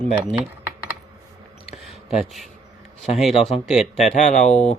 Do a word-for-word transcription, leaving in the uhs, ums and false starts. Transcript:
แบบนี้ แต่ ให้เราสังเกตแต่ถ้าเรา